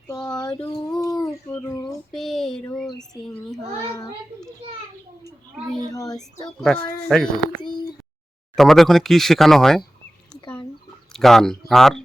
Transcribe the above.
পরূপ রূপের সিংহ গৃহস্থ। ব্যাস, হয়ে গেছে। তোমাদের ওখানে কি শেখানো হয়? গান। গান। আর?